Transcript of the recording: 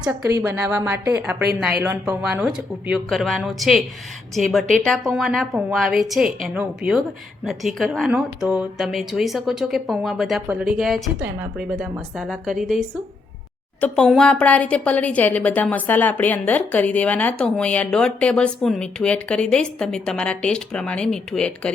ચકરી બનાવવા માટે આપણે નાયલોન પૌવાનો જ ઉપયોગ કરવાનો છે. જે બટેટા પૌવાના પૌવા આવે છે એનો ઉપયોગ નથી કરવાનો. તો તમે જોઈ શકો છો કે પૌવા બધા પલળી ગયા છે, તો એમાં આપણે બધા મસાલા કરી દઈશું. તો પૌવા આપણા આ રીતે પલળી જાય એટલે બધા મસાલા આપણે અંદર કરી દેવાના. તો હું અહીંયા 1.5 ટેબલ સ્પૂન મીઠું એડ કરી દઈશ. તમે તમારા ટેસ્ટ પ્રમાણે મીઠું એડ કરી.